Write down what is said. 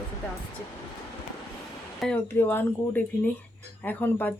সাথে আসছি। Hi everyone, good evening. এখন বাজছে।